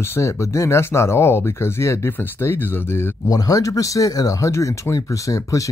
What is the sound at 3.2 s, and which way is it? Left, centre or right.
Speech, left.